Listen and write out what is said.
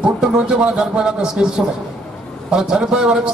పుట్టు నుంచి మనం చనిపోయేదాకా స్కీమ్స్ ఉన్నాయి. మనం చనిపోయే వరకు.